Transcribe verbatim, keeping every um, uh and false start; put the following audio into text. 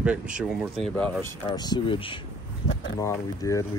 Share one more thing about our, our sewage mod we did. We